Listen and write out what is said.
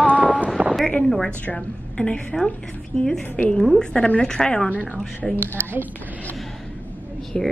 We're in Nordstrom and I found a few things that I'm gonna try on and I'll show you guys. Here.